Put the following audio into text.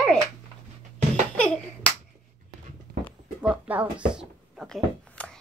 It. Well, that was okay.